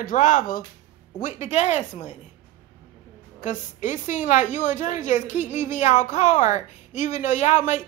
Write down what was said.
Driver with the gas money. Cause it seems like you and Journey just keep leaving y'all card, even though y'all make.